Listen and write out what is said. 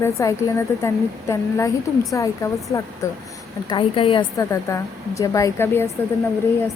ऐकलं ना, तर त्यांनाही तुमचं ऐकावंच लागतं. आणि काही काही असतात आता, ज्या बायका बी असतात तर नवरेही असतात.